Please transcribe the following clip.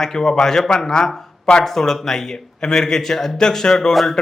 किंवा भाजपांना पाठ सोडत नाहीये. अमेरिकेचे अध्यक्ष डोनाल्ड.